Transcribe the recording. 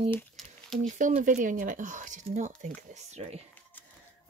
When you film a video and you're like, oh, I did not think this through.